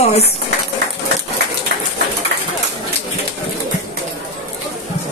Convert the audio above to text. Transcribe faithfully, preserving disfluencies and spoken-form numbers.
Applause.